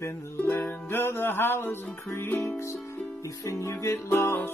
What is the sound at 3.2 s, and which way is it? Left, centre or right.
Music, left.